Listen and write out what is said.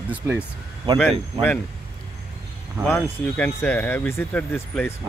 This place one time. When? Once you can say I have visited this place.